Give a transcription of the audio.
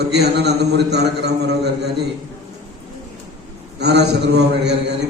స్వర్గీయ అన్న నందమూరి తారక రామారావు గారు కానీ, నారా చంద్రబాబు నాయుడు గారు కానీ.